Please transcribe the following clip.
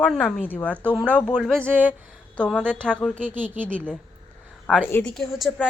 পর নামিয়ে দিব। আর তোমরাও বলবে যে তোমাদের ঠাকুরকে কি কি দিলে। আর এদিকে হচ্ছে প্রায়।